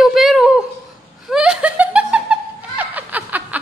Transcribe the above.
Pero.